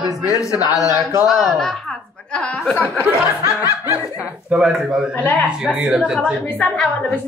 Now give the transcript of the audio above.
بيرسم على العقاب. لا حاسبك. طبعا لا بس كده خلاص، مسامحة ولا مش؟